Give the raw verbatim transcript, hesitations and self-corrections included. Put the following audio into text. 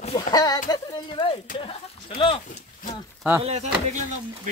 चलो। हाँ। ऐसा देख लेना।